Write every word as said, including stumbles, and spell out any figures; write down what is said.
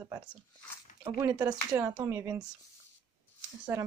Bardzo. Ogólnie teraz ćwiczę anatomię, więc staram